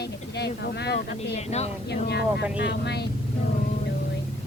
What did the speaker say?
ก็สิได้เข้ามา พบกันอีกแหละเนาะ เยี่ยมยาม พบกันอีก ถามข่าวใหม่โดย